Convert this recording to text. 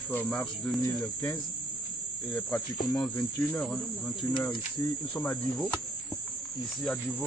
Mars 2015, il est pratiquement 21h, hein, 21h ici. Nous sommes à Divo. Ici à Divo.